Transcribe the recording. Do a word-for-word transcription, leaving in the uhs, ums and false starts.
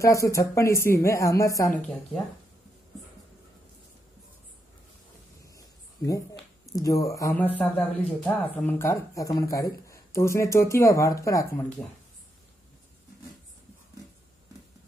सत्रह सौ छप्पन ईस्वी में अहमद शाह ने क्या किया, जो अहमद शाह अब्दाली जो था आक्रमणकार आक्रमणकारी, तो उसने चौथी बार भारत पर आक्रमण किया।